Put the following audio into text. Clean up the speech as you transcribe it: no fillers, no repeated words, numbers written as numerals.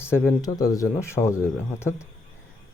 7টা তাদের জন্য সহজ হবে, অর্থাৎ।